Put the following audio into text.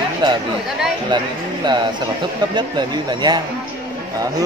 Là những là sản phẩm thấp cấp nhất là như là nhang, hương.